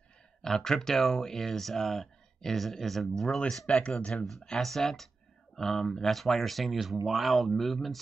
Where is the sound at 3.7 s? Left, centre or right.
Centre.